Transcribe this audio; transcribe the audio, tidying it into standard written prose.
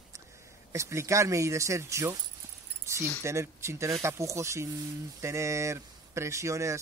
explicarme y de ser yo, sin tener tapujos, sin tener presiones.